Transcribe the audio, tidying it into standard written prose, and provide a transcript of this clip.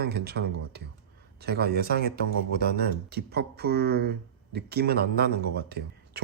괜찮은 것 같아요. 제가 예상했던 것보다는 딥퍼플 느낌은 안 나는 것 같아요.